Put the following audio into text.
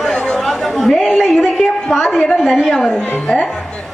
வேன்ல இதுக்கே பாதி இடம் தனியா வருது.